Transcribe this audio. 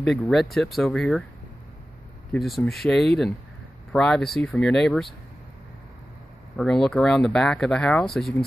Big Redtips over here. Gives you some shade and privacy from your neighbors. We're going to look around the back of the house. As you can